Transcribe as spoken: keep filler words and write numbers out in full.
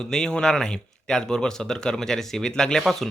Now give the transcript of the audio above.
नोंदणी होणार नाही. त्याचबरोबर सदर कर्मचारी सेवेत लागल्यापासून.